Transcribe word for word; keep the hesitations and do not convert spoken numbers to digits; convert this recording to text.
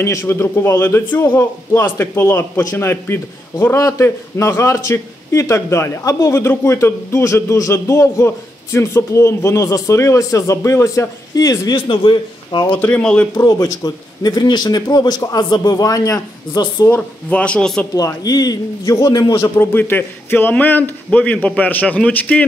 Ніж ви друкували до цього, пластик пола починає підгорати, нагарчик і так далі. Або ви друкуєте дуже-дуже довго цим соплом, воно засорилося, забилося, і, звісно, ви отримали пробочку. Не, вірніше, не пробочку, а забивання, засор вашого сопла. І його не може пробити філамент, бо він, по-перше, гнучкий.